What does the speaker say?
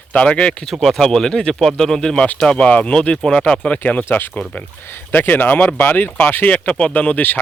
তার আগে কিছু কথা বলেন, এই যে পদ্মা নদীর মাছটা বা নদীর পোনাটা আপনারা কেন চাষ করবেন। দেখেন, আমার বাড়ির পাশেই একটা পদ্মা নদীর।